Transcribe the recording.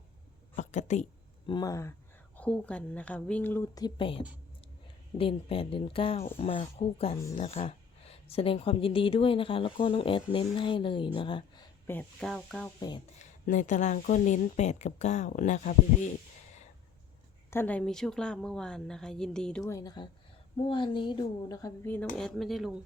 ปกติมาคู่กันนะคะ วิ่งลูดที่ 8 เด่น 8 เด่น 9 มาคู่กันนะคะ แสดงความยินดีด้วยนะคะ แล้วก็น้องแอดเน้นให้เลยนะคะ 8 9 9 8 ในตารางก็เน้น 8 กับ 9 นะคะพี่ๆท่านใดมีโชคลาภเมื่อวานนะคะ ยินดีด้วยนะคะ เมื่อวานนี้ดูนะคะพี่ๆน้องแอดไม่ได้ลง